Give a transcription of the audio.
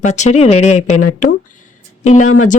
పచ్చడి రెడీ అయిపోయినట్టు. ఇలా మధ్య